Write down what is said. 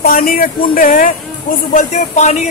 पानी के कुंड है, उस उबलते हुए पानी के।